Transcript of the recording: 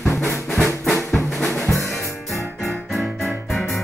(no speech)